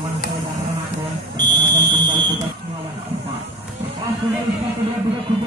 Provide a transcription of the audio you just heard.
Saudara Makron kembali kita melawan 4. Kembali 1 2 3.